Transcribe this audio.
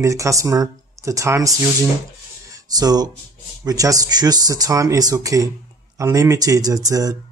Customer, the times using, so we just choose the time is okay. Unlimited, the